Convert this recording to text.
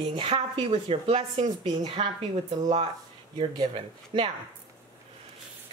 Being happy with your blessings, being happy with the lot you're given. Now,